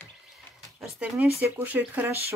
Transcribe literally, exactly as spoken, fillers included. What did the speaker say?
Остальные все кушают хорошо.